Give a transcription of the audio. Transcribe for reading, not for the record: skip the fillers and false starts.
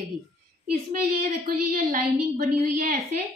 इसमें ये देखो जी, ये लाइनिंग बनी हुई है ऐसे।